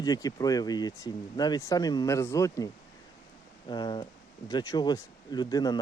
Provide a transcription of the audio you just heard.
Будь-які прояви є цінні. Навіть самі мерзотні, для чогось людина.